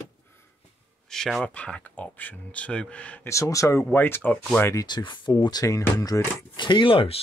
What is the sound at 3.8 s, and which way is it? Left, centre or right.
Speech, left.